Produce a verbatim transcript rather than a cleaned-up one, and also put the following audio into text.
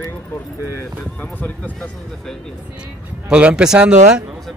Porque estamos ahorita escasos de feria. Pues va empezando, ¿eh? Vamos.